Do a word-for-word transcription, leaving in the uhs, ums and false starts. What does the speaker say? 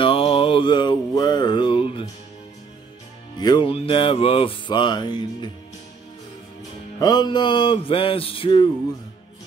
All the world you'll never find a love as true.